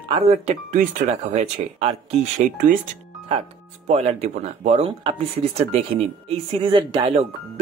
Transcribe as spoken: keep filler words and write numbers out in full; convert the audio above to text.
আরো একটা টুইস্ট রাখা হয়েছে। আর কি সেই টুইস্ট? থাক, স্পয়লার দিব না, বরং আপনি সিরিজটা দেখে নিন। এই সিরিজের ডায়লগ।